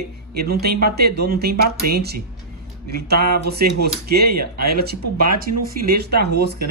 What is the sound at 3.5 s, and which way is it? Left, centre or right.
Speech, right.